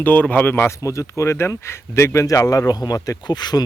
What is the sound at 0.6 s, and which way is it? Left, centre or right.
Speech, left.